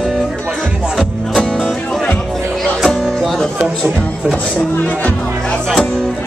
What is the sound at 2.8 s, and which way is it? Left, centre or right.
Music, centre.